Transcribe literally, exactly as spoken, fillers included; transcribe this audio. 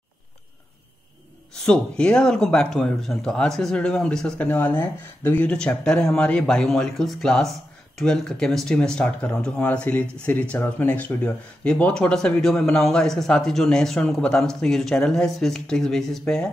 So hey welcome back to my YouTube channel. तो आज के इस वीडियो में हम डिस्कस करने वाले हैं, देखो ये जो चैप्टर है हमारे, ये biomolecules class twelve का केमिस्ट्री में स्टार्ट कर रहा हूँ, जो हमारा सीरीज सीरीज चल रहा है उसमें नेक्स्ट वीडियो है। ये बहुत छोटा सा वीडियो मैं बनाऊंगा। इसके साथ ही जो नए स्टूडेंट को बताना चाहता हूँ, ये जो चैनल है space tricks basis पे है।